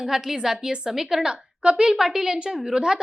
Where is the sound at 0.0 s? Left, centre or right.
Centre.